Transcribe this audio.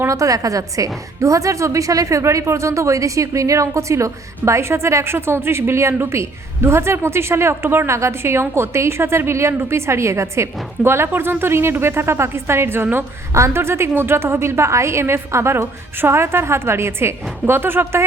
প্রবণতা দেখা যাচ্ছে। 2024 সালে ফেব্রুয়ারি পর্যন্ত বৈদেশিক ঋণের অঙ্ক ছিল 22,134 বিলিয়ন রুপি। 2025 সালে অক্টোবর নাগাদ সেই অঙ্ক 23,000 বিলিয়ন রুপি ছাড়িয়ে গেছে। গলা পর্যন্ত ঋণে ডুবে থাকা পাকিস্তানের জন্য আন্তর্জাতিক মুদ্রা তহবিল বা আইএমএফ আবারও সহায়তার হাত বাড়িয়েছে। গত সপ্তাহে।